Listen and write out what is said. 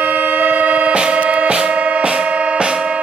(no speech)